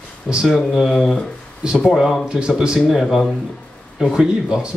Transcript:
Och sen så bad jag han till exempel signera en skiva som